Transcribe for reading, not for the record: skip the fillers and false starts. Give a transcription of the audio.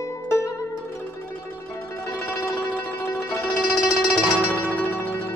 (no speech)